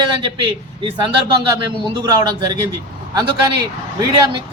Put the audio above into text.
లేదని చెప్పి ఈ సందర్భంగా మేము ముందుకు రావడం జరిగింది. అందుకని మీడియా.